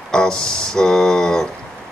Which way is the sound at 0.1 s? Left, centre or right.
Centre.